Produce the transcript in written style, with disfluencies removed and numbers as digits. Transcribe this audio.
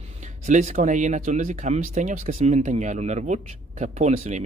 ስለዚህ እስካሁን ያየናቸው እነዚህ ከአምስተኛው እስከ ስምንተኛው ያሉ ነርቮች ከ pons ነው።